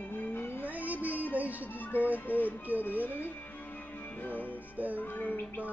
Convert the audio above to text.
Maybe they should just go ahead and kill the enemy. You know, instead of worrying about.